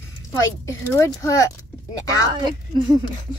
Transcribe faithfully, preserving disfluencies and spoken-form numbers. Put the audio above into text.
Like, who would put an apple?